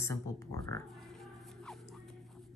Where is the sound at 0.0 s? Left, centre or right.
Centre.